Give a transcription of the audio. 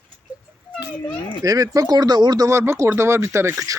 Evet bak orada var, bak orada var bir tane küçük.